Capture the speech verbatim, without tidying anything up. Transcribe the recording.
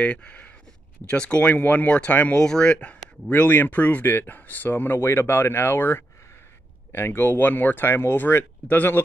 Just going one more time over it really improved it. So I'm gonna wait about an hour and go one more time over it. Doesn't look